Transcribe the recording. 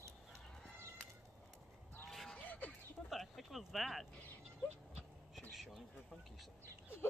What the heck was that? She's showing her funky side.